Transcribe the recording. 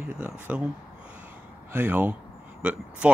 That film? Hey ho. But